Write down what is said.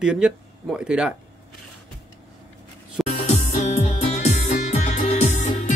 Tiến nhất mọi thời đại.